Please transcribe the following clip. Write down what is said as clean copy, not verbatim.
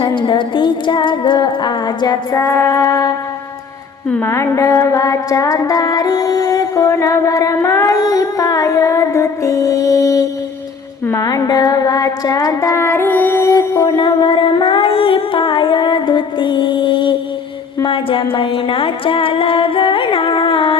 छंद तिच्या ग आजाचा. मांडवाच्या दारी कोणवर माई पाय धुती, मांडवाच्या दारी कोणवर माई पाय धुती. माझ्या मैनाच्या लग्नात.